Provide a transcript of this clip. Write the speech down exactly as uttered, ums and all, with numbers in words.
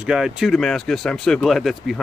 Guide to Damascus. I'm so glad that's behind.